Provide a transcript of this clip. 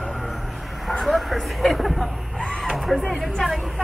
除了 Per Se 的，Per Se 也就占了一半。